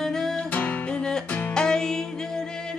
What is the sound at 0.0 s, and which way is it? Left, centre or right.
Music, centre.